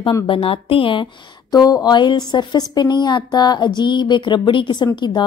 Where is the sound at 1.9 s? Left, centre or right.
Left.